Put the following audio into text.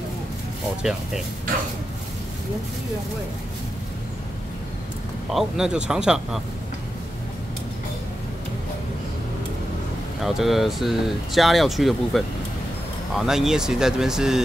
哦，这样，嘿。原汁原味。好，那就尝尝啊。还有这个是加料区的部分。好，那营业时间在这边是。